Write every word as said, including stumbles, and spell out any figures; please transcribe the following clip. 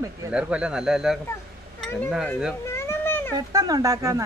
എല്ലാവർക്കും അല്ല, നല്ല എല്ലാവർക്കും എന്നാ ഇത് പെട്ടെന്നുണ്ടാക്കാൻ.